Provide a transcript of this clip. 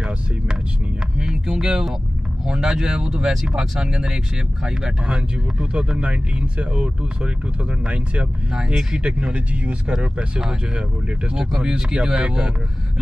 लिहाज से ही मैच नहीं है। क्योंकि होंडा जो है वो तो वैसे ही पाकिस्तान के अंदर एक शेप खाई बैठा है। हाँ जी, वो 2019 से, सॉरी 2009 से अब एक ही टेक्नोलॉजी यूज़ कर रहे हो, पैसे वो जो है वो लेटेस्ट वो कभी उसकी जो है वो।